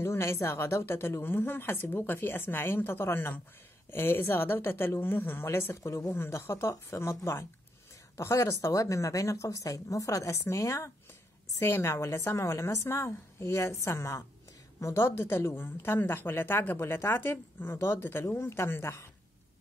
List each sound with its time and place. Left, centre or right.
0.0 s a woman's voice: left